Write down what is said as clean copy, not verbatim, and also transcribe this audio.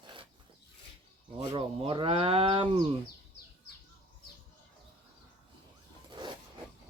หมอร้องหมอรำ